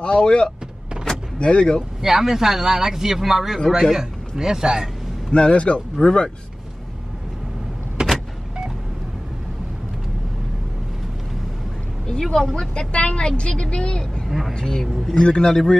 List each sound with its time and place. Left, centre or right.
0.0 s a woman's voice: left
2.0 s speech: centre
5.3 s a man's voice: left
8.0 s power windows: centre
12.2 s a man's voice: centre
14.6 s a man's voice: centre